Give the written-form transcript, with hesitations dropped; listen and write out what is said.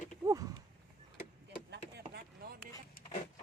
เรียบรัดเรียบรัดร้อนเลยนะ